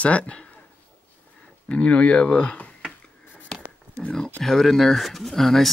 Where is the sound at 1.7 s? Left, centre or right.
Left.